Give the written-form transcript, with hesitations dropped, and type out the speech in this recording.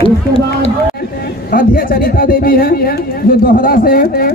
उसके बाद अध्यक्ष अनिता देवी है जो दोहरा से है।